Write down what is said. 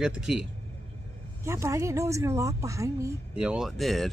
Get the key. Yeah, but I didn't know it was going to lock behind me. Yeah, well, it did.